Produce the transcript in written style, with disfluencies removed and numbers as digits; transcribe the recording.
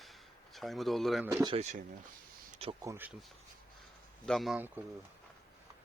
Çayımı doldurayım da bir çay içeyim ya. Çok konuştum. Damağım kurudu.